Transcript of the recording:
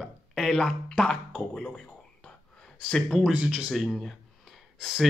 È l'attacco quello che conta. Se Pulisic segna, se